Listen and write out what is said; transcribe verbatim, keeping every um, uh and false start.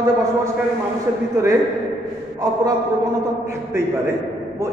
বসবাসকারী মানুষের ভিতরে অপরাধ প্রবণতা থাকতেই পারে।